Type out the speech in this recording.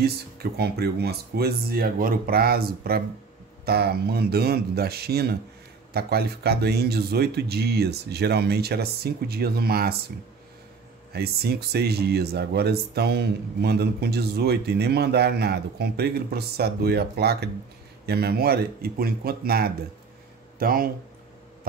Isso que eu comprei algumas coisas e agora o prazo para tá mandando da China tá qualificado aí em 18 dias. Geralmente era 5 dias no máximo. Aí 5, 6 dias. Agora eles estão mandando com 18 e nem mandaram nada. Eu comprei aquele processador e a placa e a memória e por enquanto nada. Então,